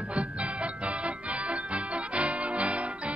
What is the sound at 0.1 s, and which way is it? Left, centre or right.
Music, right.